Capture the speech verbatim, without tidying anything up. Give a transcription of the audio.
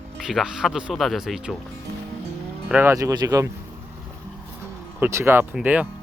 비가 하도 쏟아져서 이쪽. 그래가지고 지금 골치가 아픈데요.